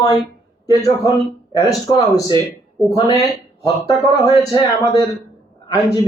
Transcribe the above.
কে যখন অ্যারেস্ট করা হয়েছে, ওখানে হত্যা করা হয়েছে আমাদের আইনজীবী।